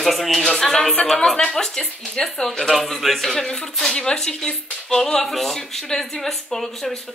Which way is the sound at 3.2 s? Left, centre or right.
Centre.